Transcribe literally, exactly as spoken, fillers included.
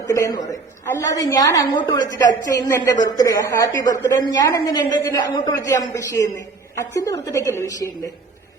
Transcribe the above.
Birthday എന്ന് പറയും. അല്ലാതെ ഞാൻ അങ്ങോട്ട് വിളിച്ചിട്ട് അച്ഛൻ ഇന്ന് എന്റെ birthday, happy birthday എന്ന് ഞാൻ എന്തിനാ എന്റെ അച്ഛനെ അങ്ങോട്ട് വിളിച്ച് ഞാൻ വിഷ് ചെയ്യുന്നേ? അച്ഛന്റെ ബർത്ത്ഡേക്കല്ലേ വിഷ് ചെയ്യണ്ടേ?